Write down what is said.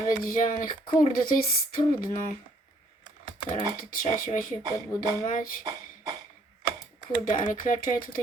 Nawet zielonych. Kurde, to jest trudno. Dobra, to trzeba się właśnie podbudować. Kurde, ale klacza ja tutaj.